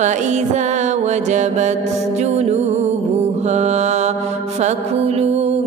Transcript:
فإذا وجبت جنوبها فكلوا.